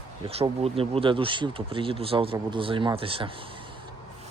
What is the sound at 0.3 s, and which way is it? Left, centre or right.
Speech, right.